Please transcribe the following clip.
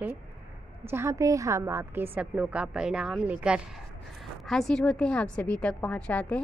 जहाँ पे हम आपके सपनों का परिणाम लेकर हाजिर होते हैं, आप सभी तक पहुँचाते हैं।